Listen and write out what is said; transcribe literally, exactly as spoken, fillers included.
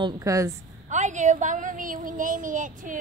Because I do, but I'm gonna be renaming it to.